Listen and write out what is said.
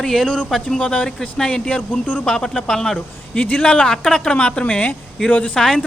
ఏలూరు, పశ్చిమ గోదావరి, కృష్ణా, ఎన్టీఆర్, గుంటూరు, బాపట్ల, పల్నాడు ఈ జిల్లాల్లో అక్కడక్కడ మాత్రమే ఈరోజు సాయంత్రం.